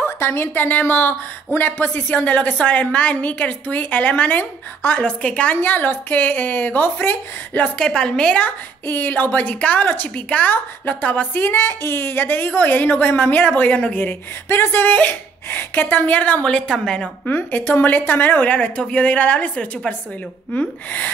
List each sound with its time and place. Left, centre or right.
0.0 s speech: left; by 5.6 s centre
5.6 s speech: left
7.8 s a woman's voice: centre
8.4 s speech: left; by 17.1 s centre
17.3 s speech: left
19.5 s a woman's voice: centre
20.5 s speech: left